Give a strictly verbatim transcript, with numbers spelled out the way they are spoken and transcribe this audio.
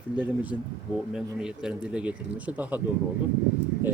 Misafirlerimizin bu memnuniyetlerini dile getirmesi daha doğru olur.